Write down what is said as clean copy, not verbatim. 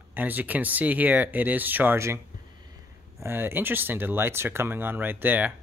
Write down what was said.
And as you can see here, it is charging. Interesting, the lights are coming on right there.